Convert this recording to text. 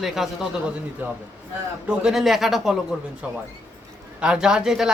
লেখা আছে তত গজে নিতে হবে। টোকেনে লেখাটা ফলো করবেন সবাই, আর যার যেটা।